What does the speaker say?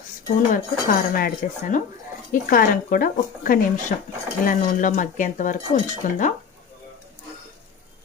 Spoon వరకు కారం add చేశాను. ఈ కారం కూడా ఒక్క నిమిషం ఇలా నూనెలో మగ్గేంత వరకు ఉంచుకుందాం.